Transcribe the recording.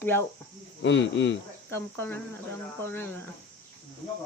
Yau. Kam kau na, kam kau na.